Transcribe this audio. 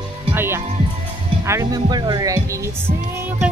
Oh yeah, I remember already. See, you can